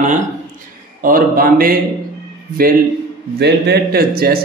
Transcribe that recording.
और बॉम्बे वेलवेट जैसे।